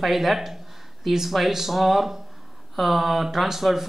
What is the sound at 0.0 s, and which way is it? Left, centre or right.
Speech, centre.